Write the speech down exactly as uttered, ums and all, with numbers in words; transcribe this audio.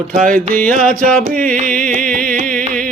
ঠাই দিয়া যাবি।